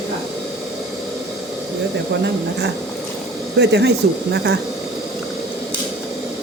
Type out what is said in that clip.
ค่ะ เหลือแต่พอนั่นนะคะ เพื่อจะให้สุกนะคะ